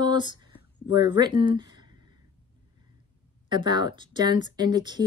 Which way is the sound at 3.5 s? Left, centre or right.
Centre.